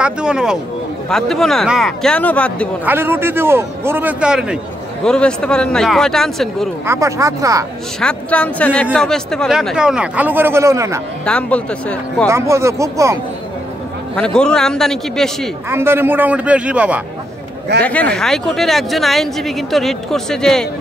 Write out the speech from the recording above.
বাদ দিব না বাবু। বাদ দিব না? না। কেন বাদ দিব না? খালি রুটি দিব, গরু বেচতে পারি নাই। গরু বেচতে পারেন নাই? না। কয়টা আনছেন গরু? আবার 7টা। 7টা আনছেন, একটাও বেচতে পারেন নাই? একটাও না, খালু করে গেলেও না। না। দাম বলতেছে কম। দাম বলতে খুব কম। মানে গরুর আমদানি কি বেশি? আমদানি মোটামুটি বেশি বাবা। দেখেন, হাইকোর্টের একজন আইনজীবী কিন্তু রিট করছে যে।